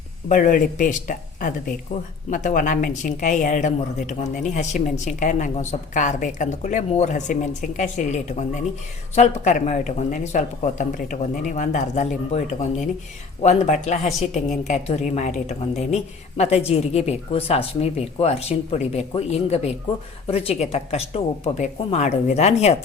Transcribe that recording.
ಬೆಳ್ಳುಳ್ಳಿ ಪೇಸ್ಟ್ ಅದು ಬೇಕು. ಮತ್ತು ಒಣ ಮೆಣಸಿನ್ಕಾಯಿ ಎರಡು ಮುರಿದು ಇಟ್ಕೊಂಡೇನಿ. ಹಸಿ ಮೆಣಸಿನ್ಕಾಯಿ ನಂಗೆ ಒಂದು ಸ್ವಲ್ಪ ಖಾರ ಬೇಕಂದ ಕೂಡಲೇ ಮೂರು ಹಸಿ ಮೆಣಸಿನ್ಕಾಯಿ ಸಿಳ್ಳಿ ಇಟ್ಕೊಂಡೇನಿ. ಸ್ವಲ್ಪ ಕರಿಬೇವು ಇಟ್ಕೊಂಡೇನಿ, ಸ್ವಲ್ಪ ಕೊತ್ತಂಬರಿ ಇಟ್ಕೊಂಡೇನಿ, ಒಂದು ಅರ್ಧ ಲಿಂಬು ಇಟ್ಕೊಂಡೇನಿ, ಒಂದು ಬಟ್ಲ ಹಸಿ ತೆಂಗಿನಕಾಯಿ ತುರಿ ಮಾಡಿ ಇಟ್ಕೊಂಡೇನಿ. ಮತ್ತು ಜೀರಿಗೆ ಬೇಕು, ಸಾಸ್ವೆ ಬೇಕು, ಅರ್ಶಿನ ಪುಡಿ ಬೇಕು, ಇಂಗು ಬೇಕು, ರುಚಿಗೆ ತಕ್ಕಷ್ಟು ಉಪ್ಪು ಬೇಕು. ಮಾಡೋ ವಿಧಾನ ಹೇಳ್ತೀನಿ.